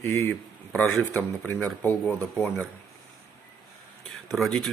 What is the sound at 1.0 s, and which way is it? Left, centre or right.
Speech, left.